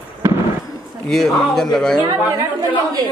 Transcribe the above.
ये मंजन लगाया हुआ है।